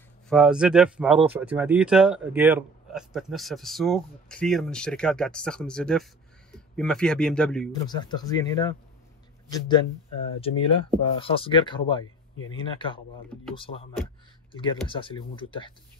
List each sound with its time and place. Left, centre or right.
0.3 s a man's voice: centre
7.7 s speech: centre